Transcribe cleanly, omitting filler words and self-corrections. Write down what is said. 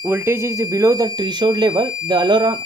Voltage is below the threshold level, the alarm.